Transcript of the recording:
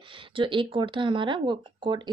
जो एक कॉर्ड था हमारा वो कॉर्ड।